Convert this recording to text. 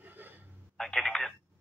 Can you please?